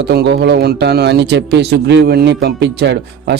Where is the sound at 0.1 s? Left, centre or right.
Right.